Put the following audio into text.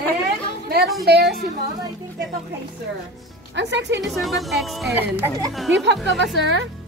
Merong bear si ma'am. I think ito kay sir. Ang sexy ni sir, but XL. Hip-hop ka ba, sir?